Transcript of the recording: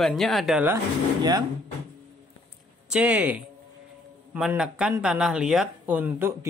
Jawabannya adalah yang C. Menekan tanah liat untuk